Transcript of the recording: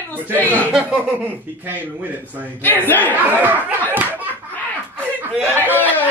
But check this out. He came and went at the same time. Exactly.